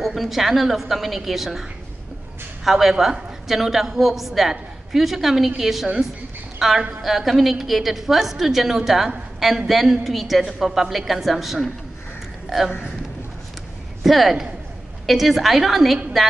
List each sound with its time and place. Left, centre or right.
0.0 s a woman's voice: centre
14.0 s a woman's voice: centre